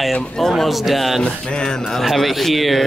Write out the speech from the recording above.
I am almost done. Man, I have it here.